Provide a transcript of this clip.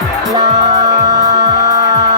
La.